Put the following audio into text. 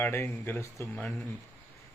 గెలుస్తూ.